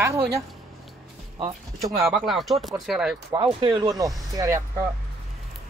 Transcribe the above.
Thôi nhá. Đó, nói chung là bác nào chốt con xe này quá ok luôn rồi, xe đẹp các bạn.